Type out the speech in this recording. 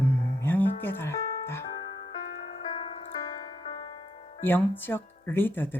분명히 깨달았다. 영적 리더들.